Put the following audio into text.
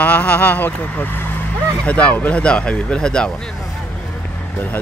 ها ها ها، وقف وقف وقف. بالهداوه بالهداوه حبيبي، بالهداوه.